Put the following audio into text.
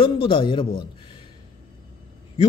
전부 다 여러분.